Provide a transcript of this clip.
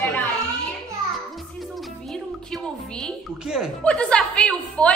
Peraí, vocês ouviram o que eu ouvi? O quê? O desafio foi